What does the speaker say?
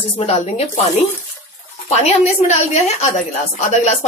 इसमें डाल देंगे पानी। पानी हमने इसमें डाल दिया है आधा गिलास। आधा गिलास।